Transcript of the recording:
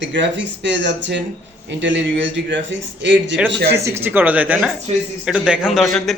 Graphics পেয়ে যাচ্ছেন ইন্টেলের UHD graphics 8 GB. এটা তো 360 করা যায়, তাই না? একটু দেখান দর্শকদের।